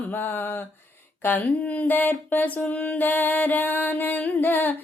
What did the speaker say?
Kandarpa Sundarananda.